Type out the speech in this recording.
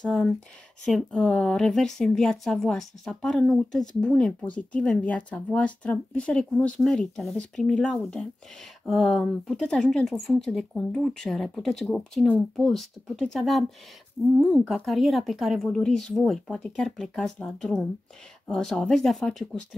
Să se reverse în viața voastră, să apară noutăți bune, pozitive în viața voastră, vi se recunosc meritele, veți primi laude, puteți ajunge într-o funcție de conducere, puteți obține un post, puteți avea munca, cariera pe care vă doriți voi, poate chiar plecați la drum sau aveți de-a face cu străini.